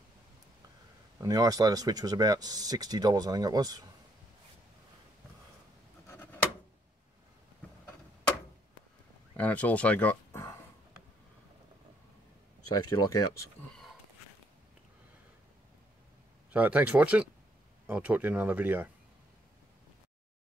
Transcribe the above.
And the isolator switch was about $60, I think it was. And it's also got safety lockouts. So thanks for watching. I'll talk to you in another video.